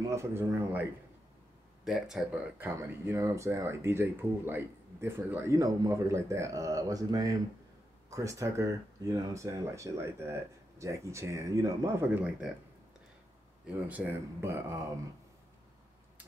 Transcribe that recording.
Motherfuckers around like that type of comedy, you know what I'm saying? Like DJ Pooh, like different, like, you know, motherfuckers like that. What's his name? Chris Tucker, you know what I'm saying? Like shit like that. Jackie Chan, you know, motherfuckers like that. You know what I'm saying? But